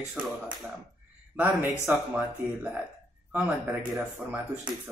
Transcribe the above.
Sorolhatnám. Bármelyik szakma a tiéd lehet, ha a Nagyberegi Református.